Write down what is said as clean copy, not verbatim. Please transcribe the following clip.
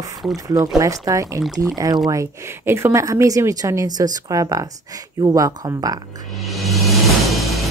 Food, vlog, lifestyle and DIY. And for my amazing returning subscribers, you're welcome back.